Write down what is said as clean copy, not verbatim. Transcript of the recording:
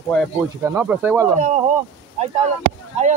Pues puchica, no, pero está igual, va. Ahí está, ahí.